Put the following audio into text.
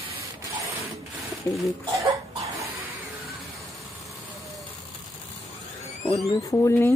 ये देखो, और भी फूल नहीं।